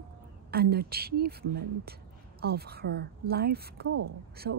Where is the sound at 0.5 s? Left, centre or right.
Right.